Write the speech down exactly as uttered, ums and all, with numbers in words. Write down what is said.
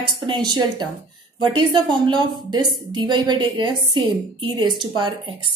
Exponential term. What is the formula of this? Dy by dx, same, e raised to power x.